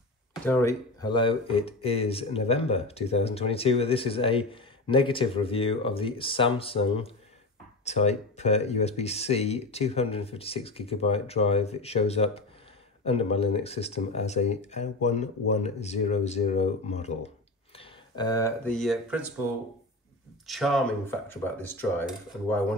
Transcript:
Dari, hello, it is November 2022. This is a negative review of the Samsung type USB-C 256 gigabyte drive. It shows up under my Linux system as a 1100 model. The principal charming factor about this drive and why I